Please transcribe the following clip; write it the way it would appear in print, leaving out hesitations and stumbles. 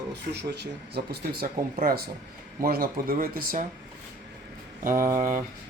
Осушувачі, запустився компресор. Можна подивитися.